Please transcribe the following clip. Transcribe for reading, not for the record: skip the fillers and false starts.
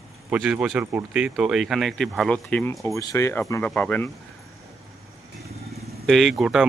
25 বছর পূর্তি। তো এইখানে একটি ভালো থিম অবশ্যই আপনারা পাবেন। এই গোটা